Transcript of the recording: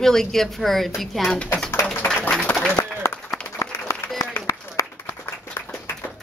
Really give her, if you can, a special thanks. Very important.